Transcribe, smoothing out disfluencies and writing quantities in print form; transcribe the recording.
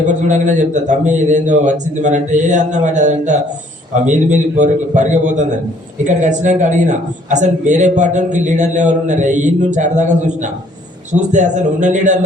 Paper చూడగానే చెప్తా, తమ్మి ఇదేందో వచ్చింది మరి అంటే ఏ అన్న వాటి అదంట ఆ మీది మీది పరిగెపోతుందని. ఇక్కడికి వచ్చినాక అడిగిన, అసలు వేరే పార్టీకి లీడర్లు ఎవరు ఉన్నారు? ఈ నుంచి ఆడదాకా చూసిన, చూస్తే అసలు ఉన్న లీడర్లు.